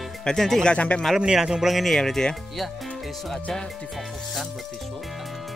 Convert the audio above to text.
Berarti nanti nggak sampai malam nih, langsung pulang ini ya berarti ya? Iya, besok aja difokuskan buat besok kan.